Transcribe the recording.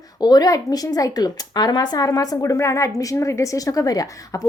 ഓരോ അഡ്മിഷൻ സൈക്കിളും 6 മാസം 6 മാസം കൂടുമ്പോഴാണ് അഡ്മിഷൻ രജിസ്ട്രേഷനൊക്കെ വരിക. അപ്പോൾ.